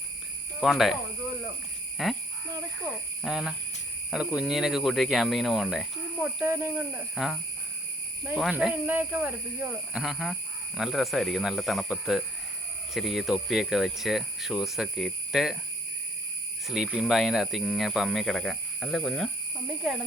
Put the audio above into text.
പോണ്ടേ? ഏ? നടക്കോ? ഏനാ അവിടെ കുഞ്ഞിനൊക്കെ കൂട്ടി ക്യാമ്പിങ്ങിന് പോണ്ടേ? ഈ മുട്ടേനെ കൊണ്ട്. ആ, പോണ്ടേ? എണ്ണയൊക്കെ വരപ്പിക്കോളൂ. ആഹാ, നല്ല രസമായിരിക്കും. നല്ല തണുപ്പത്ത് ചെറിയ തൊപ്പിയൊക്കെ വെച്ച് ഷൂസൊക്കെ ഇട്ട് സ്ലീപ്പിംഗ് ബാഗിന്റെ അകത്ത് ഇങ്ങനെ പമ്മി കിടക്കാൻ അല്ലേ കുഞ്ഞു? അമ്മ.